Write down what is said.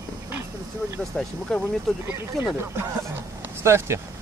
В принципе, сегодня достаточно. Мы как бы методику прикинули. Ставьте.